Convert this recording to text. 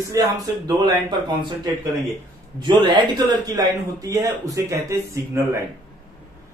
इसलिए हम सिर्फ दो लाइन पर कॉन्सेंट्रेट करेंगे। जो रेड कलर की लाइन होती है उसे कहते हैं सिग्नल लाइन।